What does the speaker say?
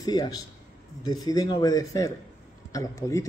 Deciden obedecer a los políticos.